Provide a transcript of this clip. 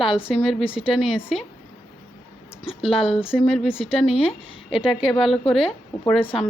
লাল সিমের বিচিটা নিয়েছি। লাল সিমের বিচিটা নিয়ে এটাকে ভালো করে উপরে।